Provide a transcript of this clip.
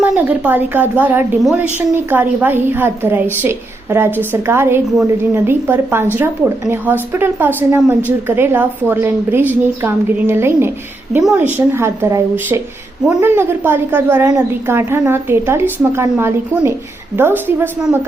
નગરપાલિકા દ્વારા ડિમોલેશનની કાર્યવાહી હાથ ધરાઈ છે. રાજ્ય સરકારે ગોંડલી નદી પર પાંજરાપોળ અને હોસ્પિટલ પાસેના મંજૂર કરેલા ફોરલેન બ્રિજની કામગીરીને લઈને ડિમોલિશન હાથ ધરાયું છે. ગોંડલ નગરપાલિકા દ્વારા નદી કાંઠાના 43 મકાન માલિકોને 10 દિવસમાં મકાન